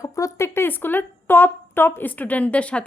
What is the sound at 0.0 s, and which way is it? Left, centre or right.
A woman's voice, left.